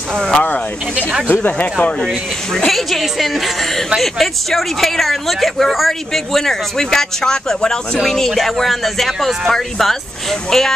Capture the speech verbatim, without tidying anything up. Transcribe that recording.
All right. Who the heck are you? Hey, Jason. It's Jody Padar, and look at, we're already big winners. We've got chocolate. What else do we need? And we're on the Zappos party bus. And